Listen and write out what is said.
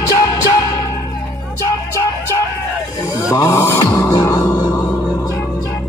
Ba.